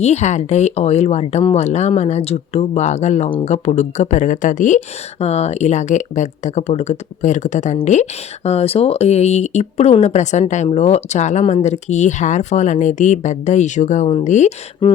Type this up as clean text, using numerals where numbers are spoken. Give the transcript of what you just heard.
ఈ hair dye oil వాడడం వల్ల మన జుట్టు బాగా లాంగ్గా పొడుగ్గా పెరుగుతుంది. ఇలాగే పెద్దగా పొడుగు పెరుగుతుందండి. సో ఇప్పుడు ఉన్న ప్రజెంట్ టైంలో చాలా మందికి హెయిర్ ఫాల్ అనేది పెద్ద ఇష్యూగా ఉంది.